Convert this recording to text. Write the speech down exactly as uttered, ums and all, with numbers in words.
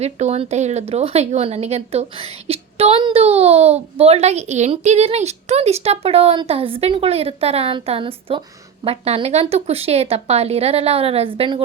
You to ಅಂತ ಹೇಳಿದ್ರು. ಅಯ್ಯೋ, ನನಗಂತೂ ಇಷ್ಟೊಂದು ಬೋಲ್ಡಾಗಿ ಹೆಂಡ್ತಿದಿರನ್ನ ಇಷ್ಟೊಂದು ಇಷ್ಟಪಡೋ ಅಂಥ ಹಸ್ಬೆಂಡ್ಗಳು ಇರ್ತಾರಾ ಅಂತ ಅನ್ನಿಸ್ತು. ಬಟ್ ನನಗಂತೂ ಖುಷಿ ಆಯ್ತಪ್ಪ, ಅಲ್ಲಿರೋರೆಲ್ಲ ಅವ್ರವ್ರ ಹಸ್ಬೆಂಡ್ಗಳು.